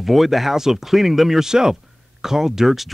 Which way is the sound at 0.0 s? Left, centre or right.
Centre.